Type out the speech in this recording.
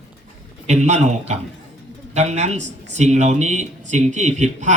เป็นมโนกรรม ดังนั้นสิ่งเหล่านี้สิ่งที่ผิดพลาด